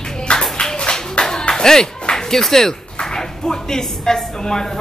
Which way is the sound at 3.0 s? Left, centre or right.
Centre.